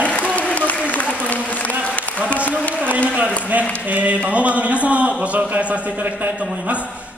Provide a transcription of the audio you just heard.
大興奮のステージだったと思うんですが、私の方から今からですね、パフォーマーの皆様をご紹介させていただきたいと思います。